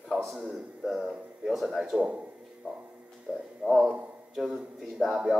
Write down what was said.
考试的流程来做，哦，对，然后就是提醒大家不要。